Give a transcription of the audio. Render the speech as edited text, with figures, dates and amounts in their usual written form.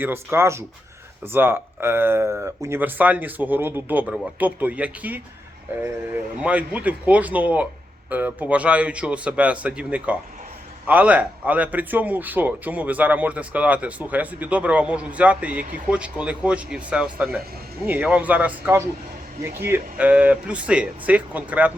І розкажу за універсальні свого роду добрива, тобто які мають бути в кожного поважаючого себе садівника. Але при цьому що? Чому ви зараз можете сказати: "Слухай, я собі добрива можу взяти, які хоч, коли хоч і все остальне"? Ні, я вам зараз скажу, які плюси цих конкретно.